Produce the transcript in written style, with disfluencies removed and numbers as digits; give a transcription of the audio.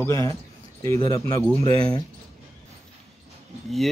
हो गए हैं, ये इधर अपना घूम रहे हैं। ये।